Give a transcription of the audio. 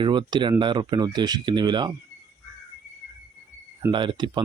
72,000 റുപ്യാണ് ഉദ്ദേശിക്കുന്ന വില. 2012.